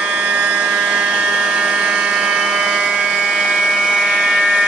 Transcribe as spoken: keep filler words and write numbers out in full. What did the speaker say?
(no speech)